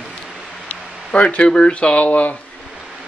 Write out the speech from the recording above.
All right, tubers, I'll